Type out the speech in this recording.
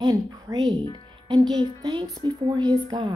and prayed and gave thanks before his God.